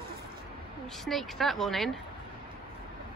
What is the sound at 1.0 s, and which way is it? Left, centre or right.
Speech, centre.